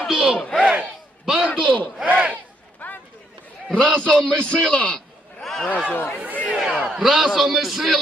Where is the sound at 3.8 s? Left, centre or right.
Centre.